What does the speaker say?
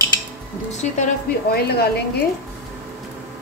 दूसरी तरफ भी ऑयल लगा लेंगे।